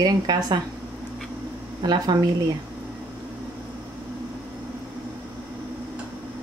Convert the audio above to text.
En casa a la familia.